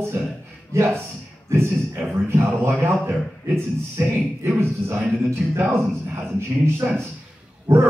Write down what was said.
In it. Yes, this is every catalog out there. It's insane. It was designed in the 2000s and hasn't changed since. We're